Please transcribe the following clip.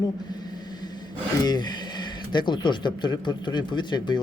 І деколи теж температурне повітря, якби його.